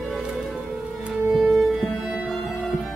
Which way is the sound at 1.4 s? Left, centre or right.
Centre.